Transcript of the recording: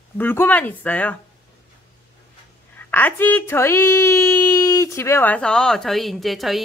물고만 있어요. 아직 저희 집에 와서 저희